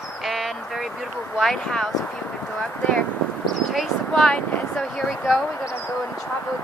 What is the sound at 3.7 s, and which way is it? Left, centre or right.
Speech, centre.